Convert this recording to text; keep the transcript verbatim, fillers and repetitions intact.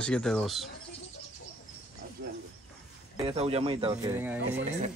Siete dos. Esa uyamita, ok. Miren ahí.